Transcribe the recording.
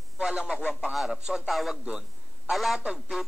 Walang makuha ang pangarap. So ang tawag doon, a lot of people.